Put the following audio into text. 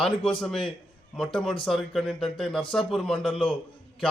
దానికోసమే మొట్టమొదటిసారి ఇక్కడ ఏంటంటే నర్సాపూర్ మండలంలో.